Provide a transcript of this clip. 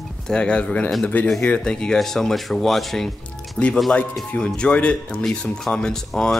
So yeah, guys, we're gonna end the video here. Thank you guys so much for watching. Leave a like if you enjoyed it and leave some comments on